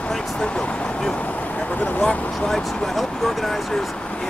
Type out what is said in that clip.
Frank Slingo at noon. And we're going to walk and try to help the organizers.